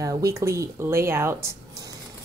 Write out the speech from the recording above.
Weekly layout.